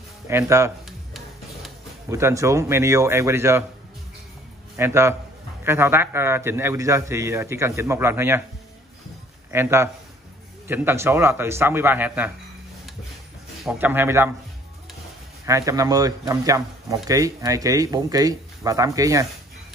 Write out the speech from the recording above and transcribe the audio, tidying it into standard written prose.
Enter. Mũi tên xuống menu equalizer. Enter. Cái thao tác chỉnh equalizer thì chỉ cần chỉnh một lần thôi nha. Enter. Chỉnh tần số là từ 63 Hz nè, 125, 250, 500, 1 kg, 2 kg, 4 kg và 8 kg nha.